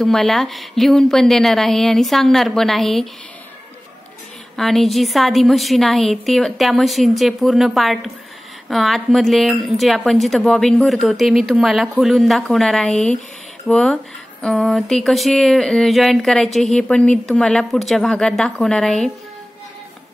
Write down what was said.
तुम्हाला लिहून पण देणार आहे आणि सांगणार पण आहे. आणि जी साधी मशीन आहे ती त्या मशीनचे पूर्ण पार्ट आतमधले जे आपण जिथं बॉबिन भरतो ते मी तुम्हाला खोलून दाखवणार आहे व ते कसे जॉईंट करायचे हे पण मी तुम्हाला पुढच्या भागात दाखवणार आहे.